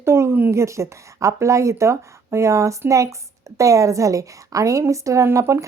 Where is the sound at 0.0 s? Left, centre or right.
Right.